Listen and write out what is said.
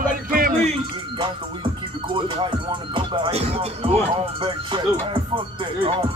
Please. Get gangsta, we can keep it cordial. How you wanna go back? How you wanna do it? On backtrack, man, fuck that.